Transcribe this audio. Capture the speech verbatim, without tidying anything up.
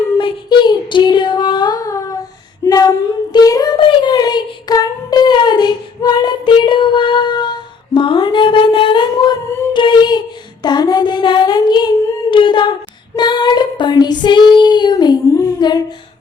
நம்மை ஏற்றிடுவார். நம் திறமைகளை கண்டு அதை வளர்த்திடுவார். மாணவர் நலன் ஒன்றையே தனது நலன் என்றுதான் நாளும் பணி செய்யும் எங்கள்.